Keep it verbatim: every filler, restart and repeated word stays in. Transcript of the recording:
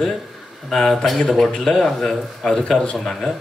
நான் தங்கியிருந்த ஹோட்டலில் அங்கே அவர் இருக்காருன்னு சொன்னாங்க.